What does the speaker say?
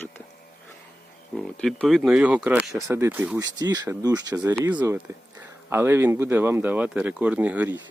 От, відповідно, його краще садити густіше, дужче зарізувати, але він буде вам давати рекордні горіхи.